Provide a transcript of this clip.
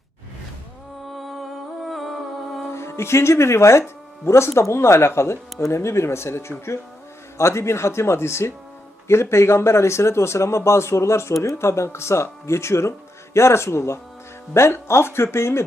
İkinci bir rivayet, burası da bununla alakalı. Önemli bir mesele çünkü. Adi bin Hatim hadisi. Gelip Peygamber Aleyhisselatü Vesselam'a bazı sorular soruyor. Tabi ben kısa geçiyorum. Ya Resulullah, ben av köpeğimi